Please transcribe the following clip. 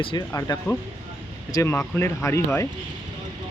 আর দেখো যে মাখনের হাঁড়ি হয়।